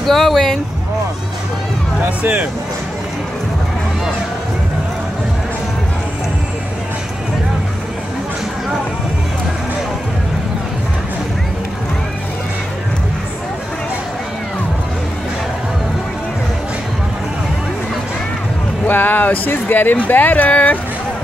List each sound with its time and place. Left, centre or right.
0.0 s speech: centre
2.0 s speech: right
18.9 s speech: left